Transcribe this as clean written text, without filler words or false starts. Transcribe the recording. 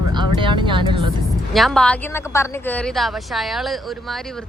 അവിടെയാണ് ഞാനുള്ളത്. ഞാൻ ഭാഗ്യം എന്നൊക്കെ പറഞ്ഞ് കേറിയതാ, പക്ഷെ അയാള് ഒരുമാതിരി.